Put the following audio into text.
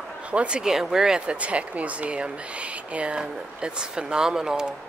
Once again, we're at the Tech Museum, and it's phenomenal.